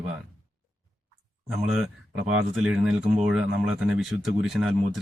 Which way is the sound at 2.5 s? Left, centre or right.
Centre.